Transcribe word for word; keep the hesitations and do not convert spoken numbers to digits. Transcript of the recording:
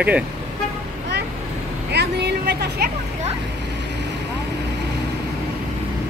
Quê? A gasolina vai estar cheia quando chegar?